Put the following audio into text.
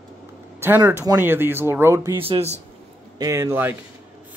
10 or 20 of these little road pieces in like